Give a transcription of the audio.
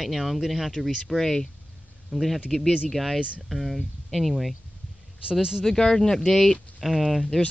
Right now I'm gonna have to respray. I'm gonna have to get busy, guys. Anyway, so this is the garden update. There's